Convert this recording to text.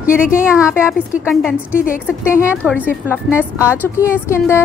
ये देखिए यहाँ पे आप इसकी कंटेंसिटी देख सकते हैं, थोड़ी सी फ्लफनेस आ चुकी है इसके अंदर।